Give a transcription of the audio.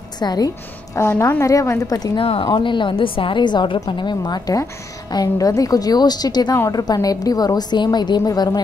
Saree. நான் நிறையா வந்து பார்த்திங்கன்னா ஆன்லைனில் வந்து சாரீஸ் ஆர்டர் பண்ணவே மாட்டேன். அண்ட் வந்து கொஞ்சம் யோசிச்சுட்டே தான் ஆர்டர் பண்ணேன், எப்படி வரும், சேமாக இதே மாதிரி வருமா.